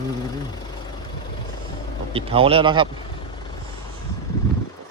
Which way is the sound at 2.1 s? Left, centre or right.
Centre.